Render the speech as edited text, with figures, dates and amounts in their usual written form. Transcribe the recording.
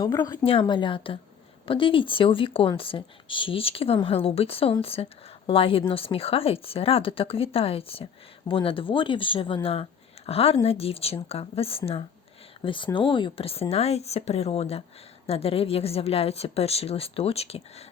Доброго дня, малята! Подивіться у віконце, щічки вам голубить сонце, лагідно сміхається, радо так вітається, бо на дворі вже вона, гарна дівчинка, весна. Весною просинається природа, на дерев'ях з'являються перші листочки.